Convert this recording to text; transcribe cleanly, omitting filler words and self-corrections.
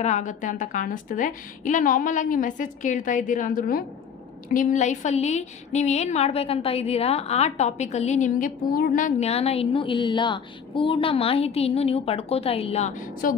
ಆಗುತ್ತೆ ಅಂತ ಕಾಣಿಸ್ತದೆ. ಇಲ್ಲ ನಾರ್ಮಲಾಗಿ ನೀವು ಮೆಸೇಜ್ ಕೇಳ್ತಾ ಇದ್ದೀರಾ ಅಂದ್ರೂ ನಿಮ್ಮ ಲೈಫಲ್ಲಿ ನೀವು ಏನು ಮಾಡಬೇಕಂತ ಇದ್ದೀರಾ ಆ ಟಾಪಿಕಲ್ಲಿ ನಿಮಗೆ ಪೂರ್ಣ ಜ್ಞಾನ ಇನ್ನೂ ಇಲ್ಲ, ಪೂರ್ಣ ಮಾಹಿತಿ ಇನ್ನೂ ನೀವು ಪಡ್ಕೋತಾ ಇಲ್ಲ. ಸೊ.